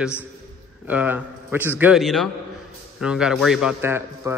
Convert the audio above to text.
Which is good, you know? I don't got to worry about that. But